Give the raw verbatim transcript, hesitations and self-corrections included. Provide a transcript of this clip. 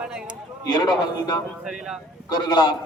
ಎರಡು ಹಲ್ಲಿನ ಕರುಗಳ.